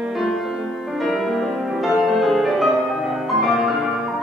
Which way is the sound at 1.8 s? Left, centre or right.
Centre.